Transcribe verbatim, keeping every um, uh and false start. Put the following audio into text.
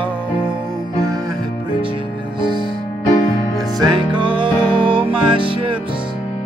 All my bridges, I sank all my ships.